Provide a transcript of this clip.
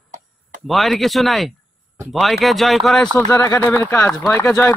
ভয়ের কিছু নাই, ভয়কে জয় করাই সোলজার একাডেমির কাজ। ভয়কে জয়।